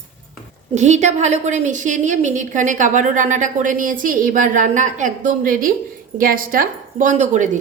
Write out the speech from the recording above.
ঘিটা ভালো করে মিশিয়ে নিয়ে মিনিট খানেক আবারও রান্নাটা করে নিয়েছি। এবার রান্না একদম রেডি, গ্যাসটা বন্ধ করে দিই।